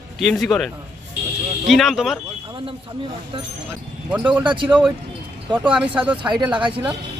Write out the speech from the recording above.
TMC করেন। কি নাম তোমার? আমার নাম শামীম আক্তার। গন্ডগোলটা ছিল ওই টোটো আমি সাইডে লাগাইছিলাম।